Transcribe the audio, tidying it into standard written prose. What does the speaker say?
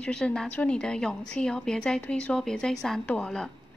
就是拿出你的勇气哦，别再退缩，别再闪躲了。